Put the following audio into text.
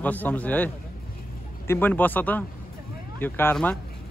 कसम से है। तिमी पनि बस्छ त यो कारमा।